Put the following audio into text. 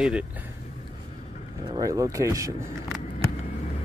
Made it in the right location.